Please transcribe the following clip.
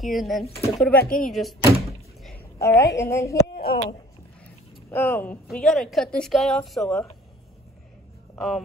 Here, and then to put it back in, you just, all right, and then here, we gotta cut this guy off, so,